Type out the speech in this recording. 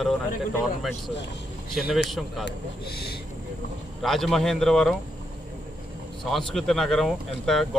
అని అంటే టోర్నమెంట్స్ చిన్న విషయం కాదు. రాజమహేంద్రవరం సాంస్కృతిక నగరం ఎంత.